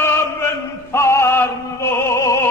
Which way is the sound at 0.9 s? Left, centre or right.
Left.